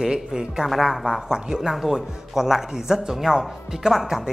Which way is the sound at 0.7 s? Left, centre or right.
Centre.